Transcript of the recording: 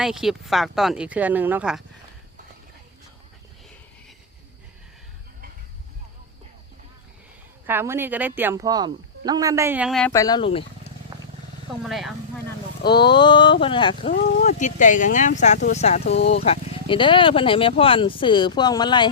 ในคลิปฝากตอนอีกเทื่อหนึ่งเนาะค่ะ ค่ะเมื่อนี้ก็ได้เตรียมพร้อม น้องนัทได้ยังไงไปแล้วลูกนี่ พวงมาลัยเอาห้อยนั่นลูก โอ้เพิ่นค่ะโอ้จิตใจก็งามสาธุสาธุค่ะนี่เด้อเพิ่นให้แม่พรสื่อพวงมาลัย